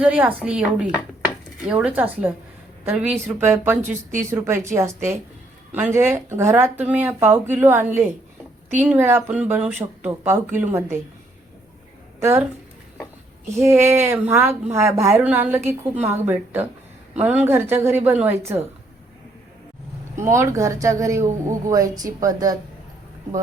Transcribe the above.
जरी असली, एवढी एवढंच असलं तर 20 रुपये, 25-30 रुपयाची असते. म्हणजे घरात तुम्ही पाव किलो आणले, तीन वेळा आपण बनवू शकतो पाव किलोमध्ये. तर हे महाग, बाहेरून आणलं की खूप महाग भेटतं, म्हणून घरच्या घरी बनवायचं. मोड घरच्या घरी उगवायची पद्धत.